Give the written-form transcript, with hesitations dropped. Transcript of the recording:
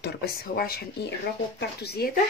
بس هو عشان إيه الرغوه بتاعته زيادة.